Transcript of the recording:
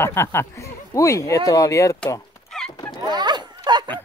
Uy, esto va abierto.